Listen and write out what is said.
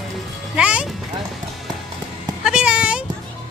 来，好比来。